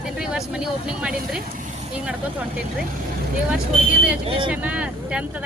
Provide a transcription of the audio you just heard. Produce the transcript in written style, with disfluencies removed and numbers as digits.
ಈ ವರ್ಷ ಮನಿ ಓಪನಿಂಗ್ ಮಾಡೀನಿ ರೀ. ಈಗ ನಡ್ಕೋತ ಹೊಂಟೀನಿ ರೀ. ಈ ವರ್ಷ ಹುಡುಗಿದ ಎಜುಕೇಷನ್ 10th.